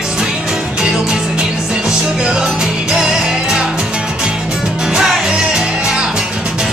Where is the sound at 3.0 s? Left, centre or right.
Centre.